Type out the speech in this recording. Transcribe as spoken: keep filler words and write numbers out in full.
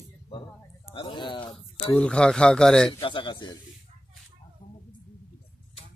কুল খাওয়া খাওয়া করে। কাছাকাছি আর কি।